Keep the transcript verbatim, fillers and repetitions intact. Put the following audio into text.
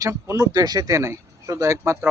কোনো দেশেতে নাই, শুধু একমাত্র।